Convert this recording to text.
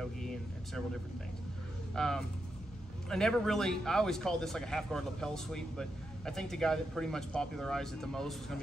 Yogi and several different things. I always called this like a half guard lapel sweep, but I think the guy that pretty much popularized it the most was going to